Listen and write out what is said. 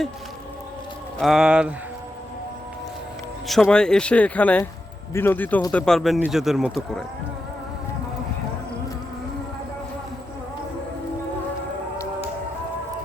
আর সবাই এসে এখানে বিনোদিত হতে পারবেন নিজেদের মতো করে।